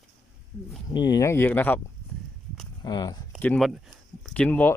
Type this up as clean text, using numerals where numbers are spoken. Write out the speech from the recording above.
มีหยังอีกนะครับ กินบ่